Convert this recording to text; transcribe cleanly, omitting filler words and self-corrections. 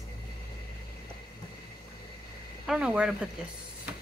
I don't know where to put this.